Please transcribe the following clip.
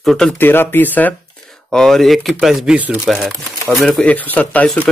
Total 13 piece है और एक की प्राइस 20 रुपए है और मेरे को 127 रुपये।